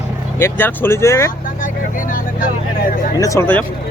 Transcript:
એક જરાક છોલી જોઈએ કે એને છોડતો જાઓ.